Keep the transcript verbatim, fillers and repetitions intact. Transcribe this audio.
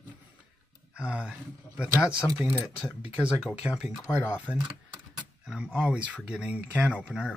Uh, but that's something that, because I go camping quite often, and I'm always forgetting can opener.